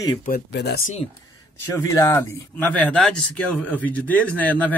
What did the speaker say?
Um pedacinho. Deixa eu virar ali. Na verdade, isso aqui é o vídeo deles, né? Na